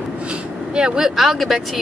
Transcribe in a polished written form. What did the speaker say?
Yeah, I'll get back to you.